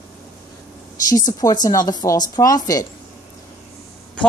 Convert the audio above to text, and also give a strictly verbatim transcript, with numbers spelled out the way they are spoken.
She supports another false prophet.